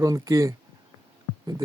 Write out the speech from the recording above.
Воронки.